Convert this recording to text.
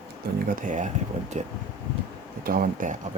ตัวนี้ก็แท้ iPhone 7 แต่จอมันแตกเอาไป